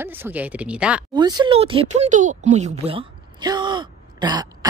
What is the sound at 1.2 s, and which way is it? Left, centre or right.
Speech, centre.